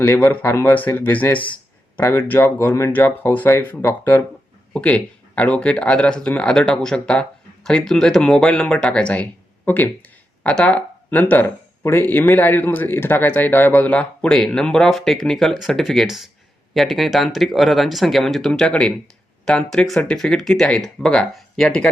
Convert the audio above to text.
Labour, farmer, self business, private job, government job, housewife, doctor, okay, advocate, other असं तुम्ही other टाकू शकता. खाली तुमचा इथं मोबाईल नंबर टाकायचा आहे. ओके, आता नंतर पुढे ईमेल ID तुमचं इथं टाकायचा आहे डाव्या बाजूला. पुढे number of technical certificates, या ठिकाणी तांत्रिक अर्हतांची संख्या, म्हणजे तुमच्याकडे तांत्रिक सर्टिफिकेट किती आहेत. बघा, या ठिकाणी.